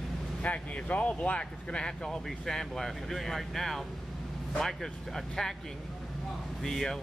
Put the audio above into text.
Tacking. It's all black. It's going to have to all be sandblasted. Doing right now, Mike is attacking the